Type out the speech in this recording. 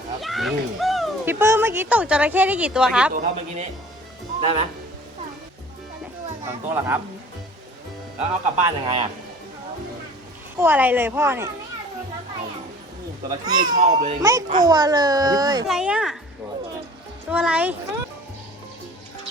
ครับนี่ พี่ปื้มเมื่อกี้ตกจระเข้ได้กี่ตัวครับ ได้กี่ตัวครับเมื่อกี้นี้ ได้ไหมสองตัวเหรอครับ แล้วเอากลับบ้านยังไงอ่ะ กลัวอะไรเลยพ่อเนี่ย จระเข้ชอบเลย ไม่กลัวเลย อะไรอ่ะ ตัวอะไร ตัวอะไร